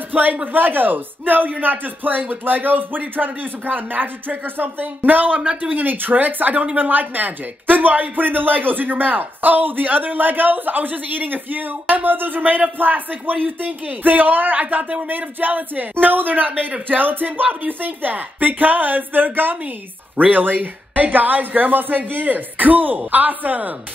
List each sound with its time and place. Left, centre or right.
0.1 s speech: right
5.4 s speech: right
5.8 s speech: right